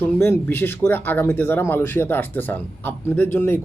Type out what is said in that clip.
শুনবেন, বিশেষ করে আগামীতে যারা মালয়েশিয়াতে আসতে চান, আপনাদের জন্য এই।